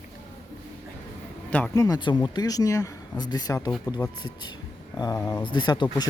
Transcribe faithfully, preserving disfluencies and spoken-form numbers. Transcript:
Так, ну на цьому тижні з десятого по двадцять, з десятого по